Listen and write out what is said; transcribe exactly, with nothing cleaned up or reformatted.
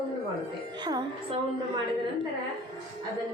ಮಾಡುತ್ತೆ. ಹಾಂ. ಸೌಂಡ್ ಮಾಡಿದ ನಂತರ ಅದನ್ನು.